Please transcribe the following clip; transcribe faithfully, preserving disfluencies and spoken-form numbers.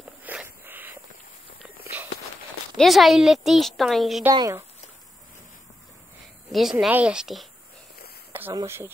This how you let these things down. This nasty. Cause I'm gonna show you.